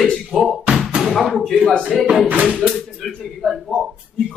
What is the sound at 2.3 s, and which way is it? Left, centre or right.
Speech, right.